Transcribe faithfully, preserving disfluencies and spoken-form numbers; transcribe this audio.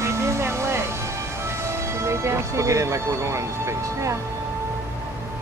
Right in that leg. You lay down, see Look it in like we're going on this face. Yeah.